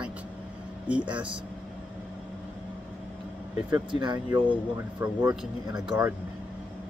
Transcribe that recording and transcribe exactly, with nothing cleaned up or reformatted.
E S, a fifty-nine-year-old woman, for working in a garden.